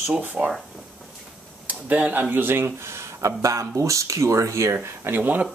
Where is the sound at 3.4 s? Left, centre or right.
Right.